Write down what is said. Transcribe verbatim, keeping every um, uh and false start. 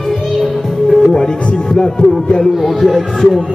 Oh, Alexis Plateau au galop en direction.